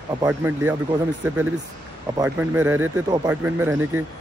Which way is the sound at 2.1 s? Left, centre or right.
Centre.